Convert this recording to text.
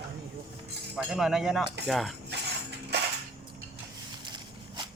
หวานจักหน่อยนะยายเนาะ จ้า